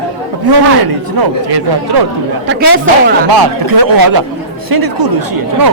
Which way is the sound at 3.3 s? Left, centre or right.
Right.